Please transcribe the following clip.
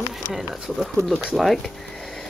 And that's what the hood looks like.